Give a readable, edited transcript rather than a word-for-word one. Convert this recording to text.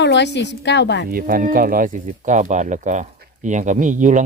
4,949 บาท 4,949 บาทแล้วก็อีหยังก็มีอยู่หลัง